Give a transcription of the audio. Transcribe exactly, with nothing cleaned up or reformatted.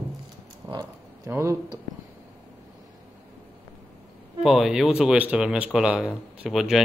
Voilà, mettiamo tutto. Poi io uso questo per mescolare, si può già.